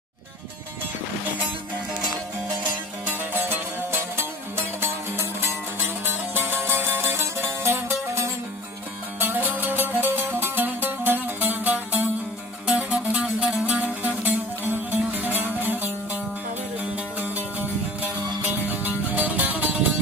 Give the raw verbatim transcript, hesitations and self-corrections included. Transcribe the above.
(no speech)